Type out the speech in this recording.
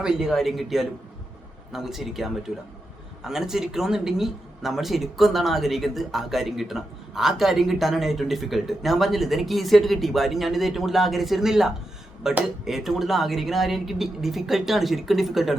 വലിയ കാര്യം കിട്ടിയാലും നമുക്ക് ചിരിക്കാൻ പറ്റൂല. അങ്ങനെ ചിരിക്കണമെന്നുണ്ടെങ്കിൽ നമ്മൾ ശരിക്കും എന്താണ് ആഗ്രഹിക്കുന്നത് ആ കാര്യം കിട്ടണം. ആ കാര്യം കിട്ടാനാണ് ഏറ്റവും ഡിഫിക്കൽട്ട്. ഞാൻ പറഞ്ഞില്ല, ഇതെനിക്ക് ഈസി ആയിട്ട് കിട്ടി. കാര്യം ഞാനിത് ഏറ്റവും കൂടുതൽ ആഗ്രഹിച്ചിരുന്നില്ല. ബട്ട് ഏറ്റവും കൂടുതൽ ആഗ്രഹിക്കുന്ന കാര്യം എനിക്ക് ഡിഫിക്കൽട്ടാണ്, ശരിക്കും ഡിഫിക്കൽട്ടാണ്.